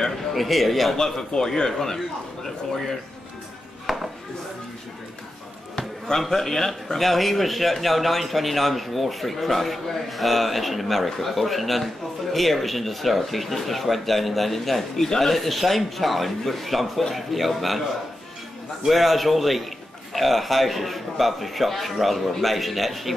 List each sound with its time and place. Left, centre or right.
0.3 s speech: centre
1.3 s speech: centre
3.9 s chopping: centre
6.1 s speech: centre
18.9 s speech: centre